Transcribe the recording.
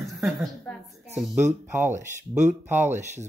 Some boot polish. Boot polish is